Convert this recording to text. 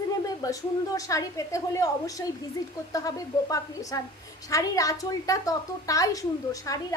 সুন্দর শাড়ি পেতে হলে অবশ্যই ভিজিট করতে হবে গোপা ক্রিয়েশন। শাড়ির আঁচলটা ততটাই সুন্দর, শাড়ির।